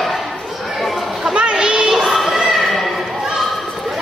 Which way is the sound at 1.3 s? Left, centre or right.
Right.